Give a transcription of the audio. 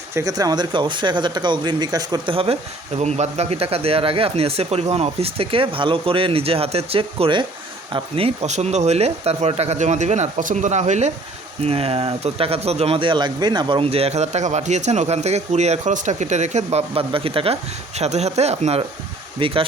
সেক্ষেত্রে আমাদেরকে অবশ্যই 1000 টাকা অগ্রিম বিকাশ করতে হবে এবং বাদবাকি টাকা দেওয়ার আগে আপনি এসএ পরিবহন অফিস থেকে ভালো করে নিজে হাতে চেক করে আপনি পছন্দ হইলে তারপরে টাকা জমা দিবেন, আর পছন্দ না হইলে তো টাকা তো জমা দেওয়া লাগবেই না, বরং যে 1000 টাকা পাঠিয়েছেন ওখান থেকে কুরিয়ার খরচটা কেটে রেখে বাদবাকি টাকা সাথে সাথে আপনার বিকাশ।